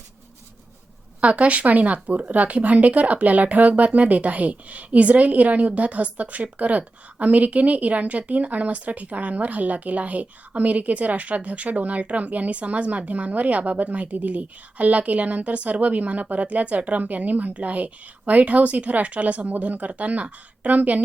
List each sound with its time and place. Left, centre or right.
1.2 s speech: right